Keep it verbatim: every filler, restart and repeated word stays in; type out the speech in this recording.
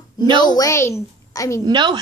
No, no way. I mean, no.